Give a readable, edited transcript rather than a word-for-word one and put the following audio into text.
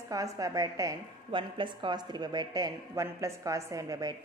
Cos pi by 10, 1 plus cos 3 pi by 10, 1 plus cos 7 pi by.